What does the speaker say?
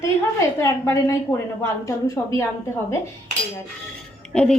হবে তো একবারে নাই করে নেবো, আলু টালু সবই আনতে হবে এই আর কি। এদিকে।